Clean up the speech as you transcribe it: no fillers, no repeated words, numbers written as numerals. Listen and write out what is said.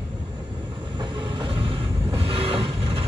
(no speech)